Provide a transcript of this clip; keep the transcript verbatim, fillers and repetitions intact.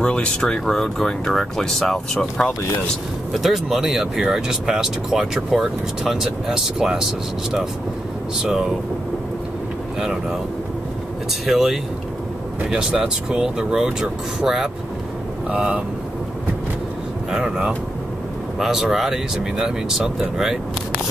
Really straight road going directly south, so it probably is. But there's money up here. I just passed a Quattroporte, and there's tons of S-classes and stuff. So, I don't know. It's hilly. I guess that's cool. The roads are crap. Um, I don't know. Maseratis, I mean, that means something, right?